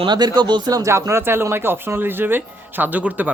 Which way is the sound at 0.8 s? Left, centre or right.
Right.